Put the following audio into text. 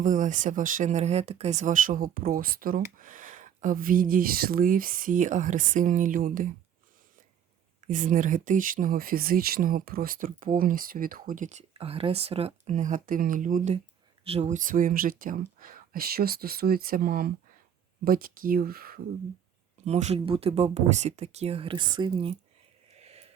Відновилася ваша енергетика із вашого простору, відійшли всі агресивні люди. Із енергетичного, фізичного простору повністю відходять агресори, негативні люди живуть своїм життям. А що стосується мам, батьків, можуть бути бабусі такі агресивні.